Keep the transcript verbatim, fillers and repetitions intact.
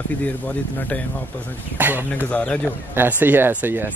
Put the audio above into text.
काफ़ी देर बाद इतना टाइम आपस में तो हमने गुजारा जो। ऐसे ही है, ऐसे ही है।